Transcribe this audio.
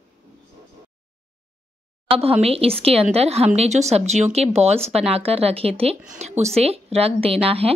अब हमें इसके अंदर हमने जो सब्जियों के बॉल्स बनाकर रखे थे उसे रख देना है।